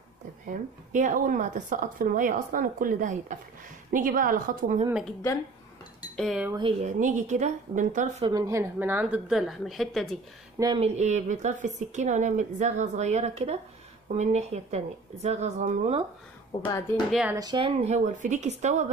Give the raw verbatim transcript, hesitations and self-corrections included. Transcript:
تمام. هي أول ما هتسقط في المية أصلا كل ده هيتقفل. نيجي بقى على خطوة مهمة جدا، آه وهي نيجي كده من طرف من هنا من عند الضلع من الحتة دي، نعمل إيه بطرف السكينة ونعمل زغه صغيرة كده، ومن الناحية التانية زغه صغنونه. وبعدين ليه؟ علشان هو الفريك استوى.